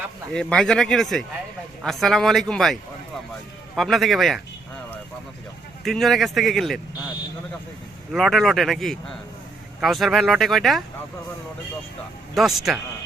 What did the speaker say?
এ ভাইজানা কিনেছে। আসসালামু আলাইকুম ভাই, পাবনা থেকে ভাইয়া? হ্যাঁ ভাই, পাবনা থেকে। তিনজনের কাছ থেকে কিনলেন? হ্যাঁ, তিনজনের কাছ থেকে কিনছি। লটে লটে নাকি? হ্যাঁ। কাউসার ভাই লটে কয়টা? কাউসার ভাই লটে 10টা। 10টা।